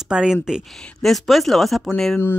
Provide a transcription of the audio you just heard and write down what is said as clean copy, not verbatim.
Transparente. Después lo vas a poner en un